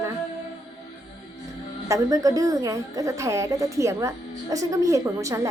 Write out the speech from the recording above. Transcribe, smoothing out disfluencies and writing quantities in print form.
นะ แต่เพื่อนๆก็ดื้อไง ก็จะแถก็จะเถียงว่าเออฉันก็มีเหตุผลของฉันแหละ